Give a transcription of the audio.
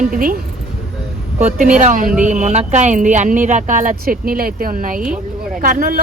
ఏంటిది? కొత్తిమీర ఉంది, మునక్కాయ ఉంది, అన్ని రకాల చట్నీలు అయితే ఉన్నాయి. కర్నూలులో.